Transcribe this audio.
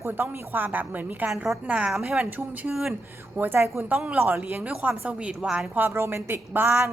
คุณต้องมีความแบบเหมือนมีการรดน้ำให้มันชุ่มชื่น หัวใจคุณต้องหล่อเลี้ยงด้วยความสวีทหวานความโรแมนติกบ้าง